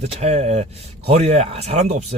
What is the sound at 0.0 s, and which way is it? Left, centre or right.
Speech, right.